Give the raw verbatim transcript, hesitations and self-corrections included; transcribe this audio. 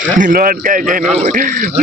લોટ કાંઈ કઈ.